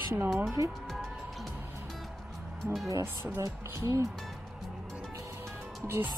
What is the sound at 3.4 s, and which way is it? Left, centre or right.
Speech, right.